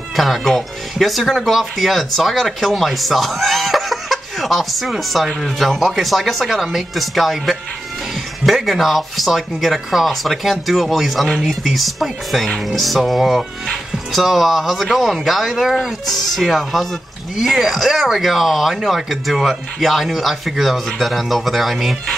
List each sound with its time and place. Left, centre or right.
0.1 s speech: centre